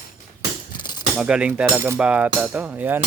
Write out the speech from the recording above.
Magaling talagang bata to. Ayan.